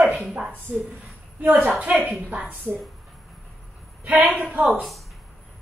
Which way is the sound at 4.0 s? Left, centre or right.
Right.